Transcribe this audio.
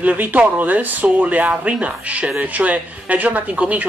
Il ritorno del sole a rinascere, cioè le giornate incominciano.